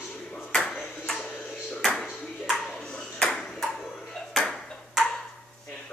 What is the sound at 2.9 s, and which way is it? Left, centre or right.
Ping, centre.